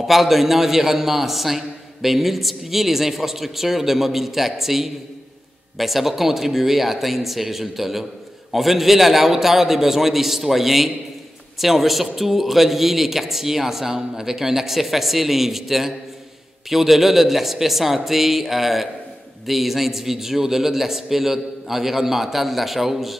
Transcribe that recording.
On parle d'un environnement sain. Bien, multiplier les infrastructures de mobilité active, bien, ça va contribuer à atteindre ces résultats-là. On veut une ville à la hauteur des besoins des citoyens. T'sais, on veut surtout relier les quartiers ensemble avec un accès facile et invitant. Puis au-delà là, de l'aspect santé des individus, au-delà de l'aspect là, environnemental de la chose,